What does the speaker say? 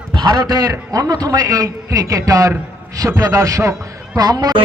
ভারতের অন্যতম এই ক্রিকেটার। সুপ্রিয় দর্শক, কম।